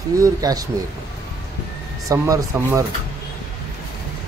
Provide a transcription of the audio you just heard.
Pure Kashmir, summer summer.